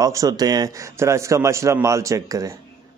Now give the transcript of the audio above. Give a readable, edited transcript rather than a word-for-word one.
Box होते हैं। ज़रा इसका माशाल्लाह माल चेक करें।